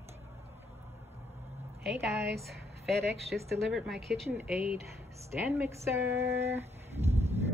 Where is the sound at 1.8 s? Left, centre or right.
Centre.